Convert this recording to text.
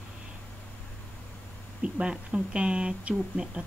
ពិបាកក្នុងការជួបអ្នកដ